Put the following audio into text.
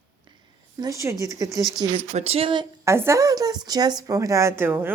Ну що, дітки, трішки відпочили, а зараз час пограти у гру.